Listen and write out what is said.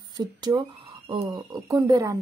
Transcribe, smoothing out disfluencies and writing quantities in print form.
ഫിറ്റോ കൊണ്ടുവരാൻ.